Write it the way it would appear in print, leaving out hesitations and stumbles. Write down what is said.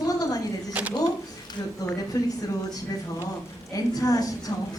후원도 많이 내주시고 그리고 또 넷플릭스로 집에서 N차 시청.